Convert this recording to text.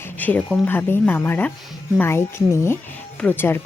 সেরকমভাবেই মামারা মাইক নিয়ে প্রচার।